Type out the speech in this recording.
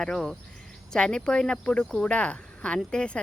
చనిపోయినప్పుడు కూడా అంతే.